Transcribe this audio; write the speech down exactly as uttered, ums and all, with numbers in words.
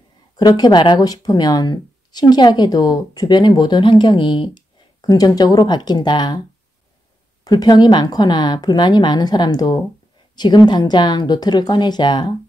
그렇게 말하고 싶으면 신기하게도 주변의 모든 환경이 긍정적으로 바뀐다. 불평이 많거나 불만이 많은 사람도 지금 당장 노트를 꺼내자.